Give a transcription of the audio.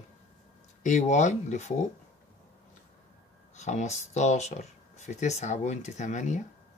AY لفوق 15 في 9.8.